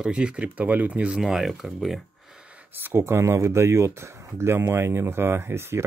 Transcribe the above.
Других криптовалют не знаю, как бы, сколько она выдает для майнинга эфира.